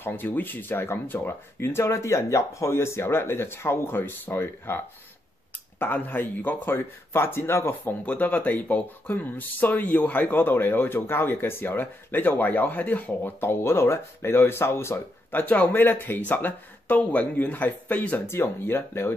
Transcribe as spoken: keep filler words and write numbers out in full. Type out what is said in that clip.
唐朝 which 就係咁做啦。然之後咧，啲人入去嘅時候咧，你就抽佢稅嚇。但係如果佢發展到一個蓬勃到一個地步，佢唔需要喺嗰度嚟到去做交易嘅時候咧，你就唯有喺啲河道嗰度咧嚟到去收稅。但係最後尾咧，其實咧都永遠係非常之容易咧嚟去。